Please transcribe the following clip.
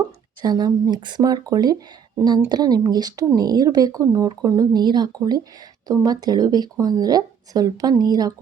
ಚೆನ್ನಾಗಿ ಮಿಕ್ಸ್ ಮಾಡ್ಕೊಳ್ಳಿ. ನಂತರ ನಿಮಗೆಷ್ಟು ನೀರು ಬೇಕು ನೋಡಿಕೊಂಡು ನೀರು ಹಾಕ್ಕೊಳ್ಳಿ. ತುಂಬ ತೆಳು ಬೇಕು ಅಂದರೆ ಸ್ವಲ್ಪ ನೀರು ಹಾಕ್ಕೊಳ್ಳಿ.